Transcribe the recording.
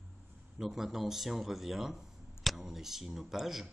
Donc maintenant, si on revient, on a ici nos pages.